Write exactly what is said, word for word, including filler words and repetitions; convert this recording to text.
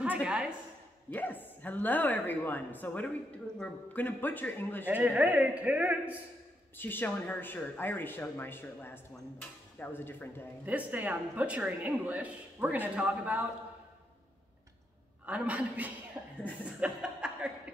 Hi, guys. Yes. Hello, everyone. So what are we doing? We're going to butcher English Hey, today. hey, kids. She's showing her shirt. I already showed my shirt last one. That was a different day. This day on Butchering English, we're going to talk about onomatopoeias.